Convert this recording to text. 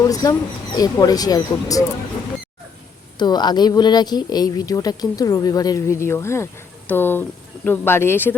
করেছিলাম, এরপরে শেয়ার করছি। তো আগেই বলে রাখি, এই ভিডিওটা কিন্তু রবিবারের ভিডিও। হ্যাঁ, তো বাড়ি এসে তো।